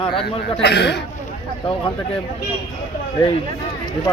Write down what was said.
রাজমহল কাঠে গেছিল। তা ওখান থেকে এই।